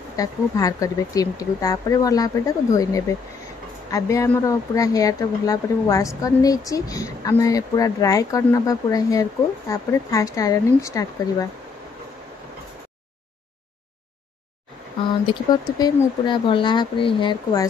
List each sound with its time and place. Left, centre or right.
0.1 s speech: centre
15.2 s speech: centre